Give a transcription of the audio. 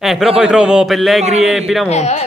Però poi trovo Pellegri e Pinamonti.